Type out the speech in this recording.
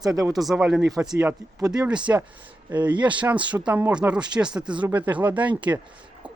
Це де ото завалений фаціят. Подивлюся, є шанс, що там можна розчистити, зробити гладеньке.